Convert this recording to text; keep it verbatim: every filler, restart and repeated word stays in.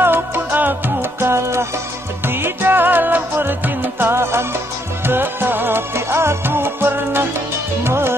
Walaupun aku kalah di dalam percintaan, tetapi aku pernah.